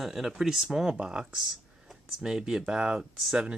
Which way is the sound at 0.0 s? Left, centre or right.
Centre.